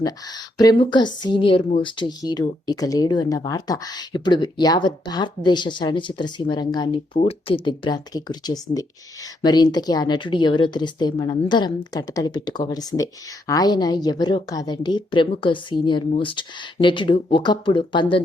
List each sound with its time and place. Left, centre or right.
0.0 s speech: centre